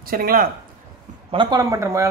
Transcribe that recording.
சரிங்களா? மனப்பாடம் பண்ணுற.